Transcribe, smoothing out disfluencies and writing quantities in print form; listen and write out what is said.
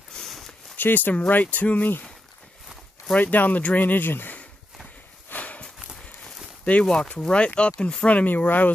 Chased them right to me, right down the drainage, and they walked right up in front of me where I was.